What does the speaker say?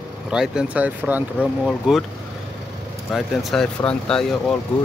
Right hand side front rim all good. Right hand side front tire all good.